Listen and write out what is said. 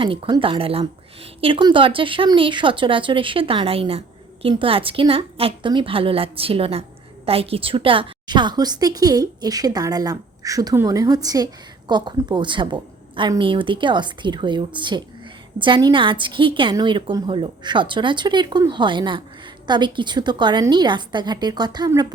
খানিকক্ষণ দাঁড়ালাম। এরকম দরজার সামনে সচরাচর এসে দাঁড়াই না, কিন্তু আজকে না একদমই ভালো লাগছিল না, তাই কিছুটা সাহস দেখিয়েই এসে দাঁড়ালাম। শুধু মনে হচ্ছে কখন পৌঁছাবো, আর মেয়ে ওদিকে অস্থির হয়ে উঠছে। জানি না আজকেই কেন এরকম হলো, সচরাচর এরকম হয় না, তবে কিছু তো করার নেই, রাস্তাঘাটের কথা আমরা।